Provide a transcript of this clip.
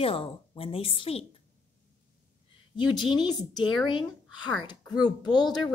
When they sleep. Eugenie's daring heart grew bolder.